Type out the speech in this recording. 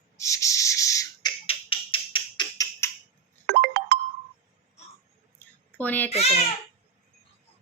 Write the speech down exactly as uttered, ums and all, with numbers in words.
Phone येते ते.